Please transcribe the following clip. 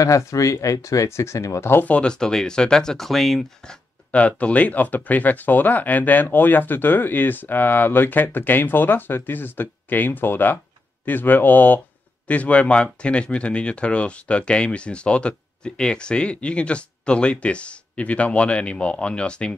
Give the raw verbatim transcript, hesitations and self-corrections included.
Have three eight two eight six anymore. The whole folder is deleted. So that's a clean uh, delete of the prefix folder. And then all you have to do is uh, locate the game folder. So this is the game folder. This is where all, this is where my Teenage Mutant Ninja Turtles, the game is installed, the, the E X E. You can just delete this if you don't want it anymore on your Steam.